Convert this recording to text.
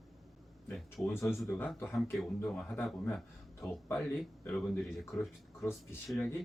네, 좋은 선수들과 또 함께 운동을 하다 보면 더욱 빨리 여러분들이 이제 크로스핏 실력이